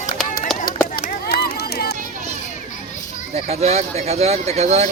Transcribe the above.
দেখা যাক, দেখা যাক, দেখা যাক।